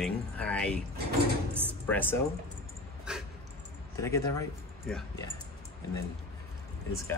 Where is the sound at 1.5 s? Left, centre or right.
Centre.